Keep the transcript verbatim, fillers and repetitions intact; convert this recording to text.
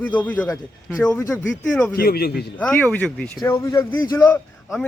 অভিযোগ আছে, সে অভিযোগ ভিত্তিহীন অভিযোগ। কি অভিযোগ দিয়েছিল? হ্যাঁ? কি অভিযোগ দিয়েছিল? সে অভিযোগ দিয়েছিল আমি।